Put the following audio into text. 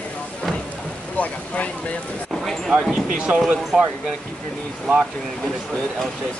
Like a praying mantis. All right, keep feet shoulder width apart. You're going to keep your knees locked. You're going to get a good L-shaped.